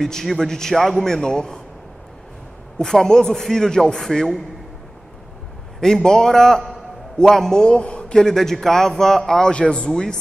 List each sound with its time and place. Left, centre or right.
0.0 s a man's voice: centre
1.0 s a man's voice: centre
2.8 s a man's voice: centre
5.8 s a man's voice: centre
8.2 s a man's voice: centre
9.5 s a man's voice: left